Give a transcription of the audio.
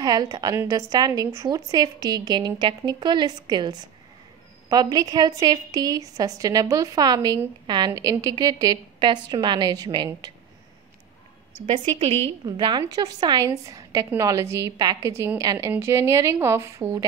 Health, understanding food safety, gaining technical skills, public health safety, sustainable farming and integrated pest management. So basically, branch of science, technology, packaging and engineering of food.